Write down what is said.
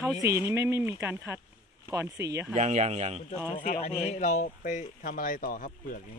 เข้าสีนี่ไม่มีการคัดก่อนสีอะค่ะ ยัง คุณโจ อ๋อ โฉครับอัน สีออกเลย นี้เราไปทำอะไรต่อครับเปลือกนี้?